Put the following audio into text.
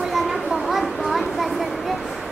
बहुत बहुत पसंद है।